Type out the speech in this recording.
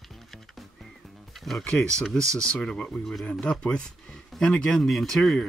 Okay, so this is sort of what we would end up with. And again, the interior